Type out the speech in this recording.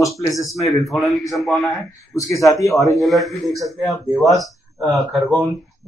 Most places में rainfall होने की संभावना है। उसके साथ ही ऑरेंज अलर्ट भी देख सकते हैं आप, देवास, खरगोन,